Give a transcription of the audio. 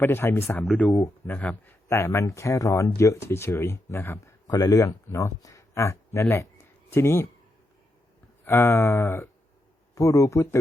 ประเทศไทยมี 3 ฤดูนะครับ แต่มันแค่ร้อนเยอะเฉยๆนะครับ คนละเรื่องเนาะอ่ะนั่นแหละ ทีนี้ ผู้รู้ผู้ตื่น